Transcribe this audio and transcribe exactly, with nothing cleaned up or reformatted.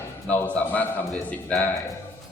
เราสามารถทำเลสิกได้